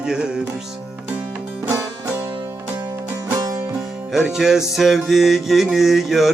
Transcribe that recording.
Gelirse. Herkes sevdiğini yar.